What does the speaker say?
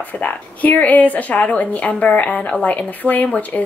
For that. Here is A Shadow in the Ember and A Light in the Flame, which is